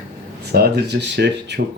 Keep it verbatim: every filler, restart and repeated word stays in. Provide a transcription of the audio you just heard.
Sadece şey çok.